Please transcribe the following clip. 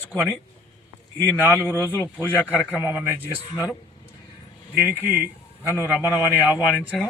చేసుకొని ఈ 4 రోజులు పూజా కార్యక్రమం అనేది చేస్తున్నారు. దీనికి నన్ను రమ్మనమని ఆహ్వానించడం.